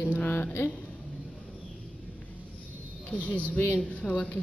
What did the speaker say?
رائع، كيجي زوين فواكه.